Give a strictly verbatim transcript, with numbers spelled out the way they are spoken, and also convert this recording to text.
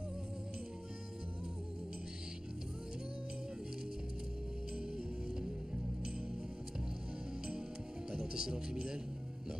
Pas d'antécédent criminel? Non.